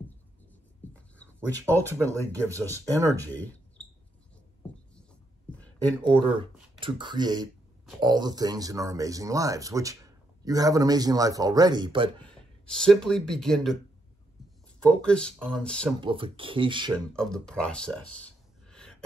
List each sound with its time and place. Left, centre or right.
0.9 s a sound: centre
1.8 s speech: centre
6.0 s speech: centre
12.2 s speech: centre
15.0 s speech: centre
16.0 s speech: centre
17.1 s speech: centre